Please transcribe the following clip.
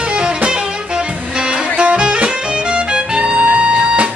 (no speech)